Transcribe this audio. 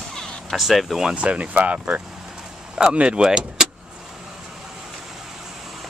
I saved the 175 for about midway.